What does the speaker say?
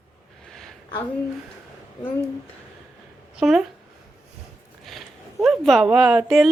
তোমরা ও বাবা তেল।